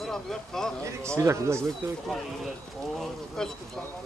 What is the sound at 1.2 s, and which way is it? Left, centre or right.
Speech, right.